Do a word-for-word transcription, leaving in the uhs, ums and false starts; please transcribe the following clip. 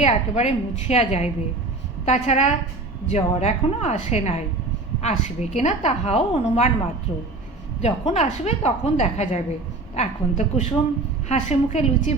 একেবারে মুছিয়া যাইবে। তাছাড়া জ্বর এখনও আসে নাই, আসবে কিনা তাহাও অনুমান মাত্র। যখন আসবে তখন দেখা যাবে। এখন তো কুসুম হাসি মুখে লুচি।